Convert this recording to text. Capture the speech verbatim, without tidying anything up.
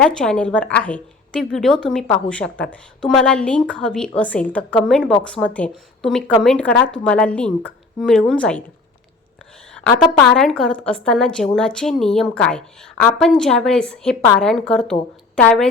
चॅनेलवर आहे, ते व्हिडिओ तुम्ही पाहू शकतात. तुम्हाला लिंक हवी असेल तर कमेंट बॉक्समध्ये तुम्ही कमेंट करा, तुम्हाला लिंक मिळून जाईल. आता पारायण करत असताना जेवणाचे नियम काय? आपण ज्यावेळेस हे पारायण करतो त्यावेळेस.